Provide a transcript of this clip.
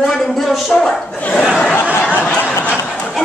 Ward and Bill Short. And